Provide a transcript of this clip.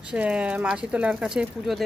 সে মা শীতলার কাছে পুজো।